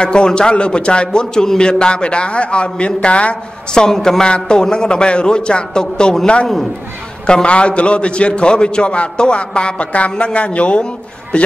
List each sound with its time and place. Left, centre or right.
0.0 s a man's voice: centre
3.8 s a man's voice: centre